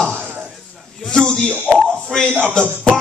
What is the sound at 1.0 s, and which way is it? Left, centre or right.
A man's voice, centre.